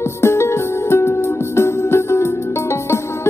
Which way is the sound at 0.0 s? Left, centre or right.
Left.